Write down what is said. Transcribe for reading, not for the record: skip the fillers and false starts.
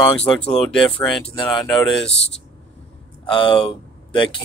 Drawings looked a little different, and then I noticed the